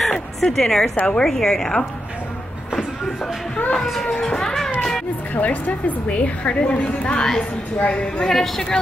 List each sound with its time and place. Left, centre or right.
0.0 s music: centre
0.9 s a woman's voice: left
1.2 s a woman's voice: centre
3.8 s speech: centre
4.1 s a sound: centre
5.3 s a woman's voice: left
7.2 s a woman's voice: centre
8.3 s a woman's voice: centre